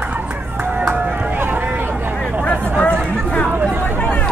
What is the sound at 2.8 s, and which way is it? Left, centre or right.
Chatter, centre.